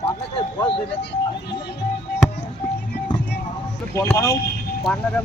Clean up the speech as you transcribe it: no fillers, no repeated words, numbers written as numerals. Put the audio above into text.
বল বাড়াও।